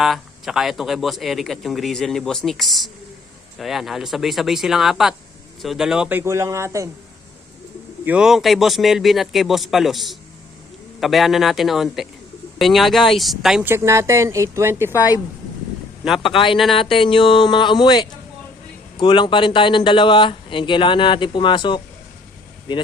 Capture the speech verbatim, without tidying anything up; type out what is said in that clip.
Tsaka itong kay Boss Eric at yung Grizzle ni Boss Nix. So ayan, halos sabay-sabay silang apat. So dalawa pa'y kulang natin. Yung kay Boss Melvin at kay Boss Palos. Tabayan na natin na onte. Ayun nga guys, time check natin, eight twenty-five. Napakain na natin yung mga umuwi. Kulang pa rin tayo ng dalawa and kailangan na natin pumasok. Di na